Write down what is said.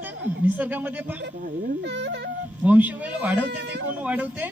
ना निसर्गामध्ये पहा, वंशवेल वाढवते ते कोण वाढवते?